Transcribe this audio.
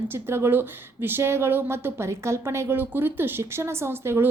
ಚಿತ್ರಗಳು, ವಿಷಯಗಳು ಮತ್ತು ಪರಿಕಲ್ಪನೆಗಳು ಕುರಿತು ಶಿಕ್ಷಣ ಸಂಸ್ಥೆಗಳು.